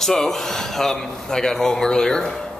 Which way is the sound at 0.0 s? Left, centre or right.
Centre.